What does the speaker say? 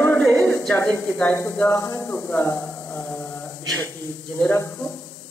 যাদেরকে দায়িত্ব দেওয়া হয়, তোমরা বিষয়টি জেনে রাখো।